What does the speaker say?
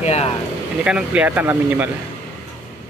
Ya. Ini kan kelihatan lah minimal.